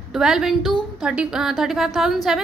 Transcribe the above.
12 into 35,007।